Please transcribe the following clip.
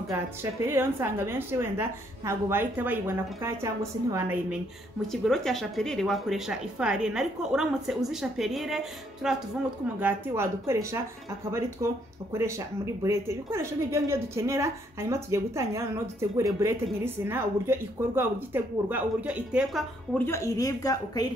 Umugati chapelure rero nsanga benshi wenda ntabwo bahita bayibona ako kanya cyangwa se ntibanayimenya. Mu kigoro cya chapelure wakoresha ifarini, ariko uramutse uzi chapelure, turiya tuvungu tw'umugati wadukoresha akaba ari two ukoresha muri boulette. Ibikoresho ni byo ngibyo dukenera. Hanyuma tugiye gutangira noneho dutegure boulette nyirizina, uburyo ikorwa, uburyo itegurwa, uburyo itekwa, uburyo iribwa ukayirya.